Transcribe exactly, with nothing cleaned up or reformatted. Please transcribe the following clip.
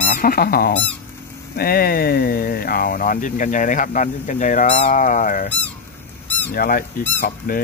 อ้าว นี่ เอานอนดิ้นกันใหญ่เลยครับนอนดิ้นกันใหญ่เลย มีอะไรอีกครับนี